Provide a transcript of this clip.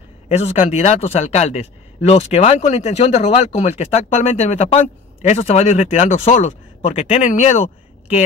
Esos candidatos a alcaldes, los que van con la intención de robar, como el que está actualmente en Metapán, esos se van a ir retirando solos, porque tienen miedo que